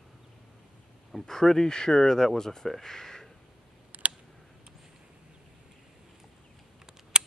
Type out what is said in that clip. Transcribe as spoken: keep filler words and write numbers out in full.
I'm pretty sure that was a fish.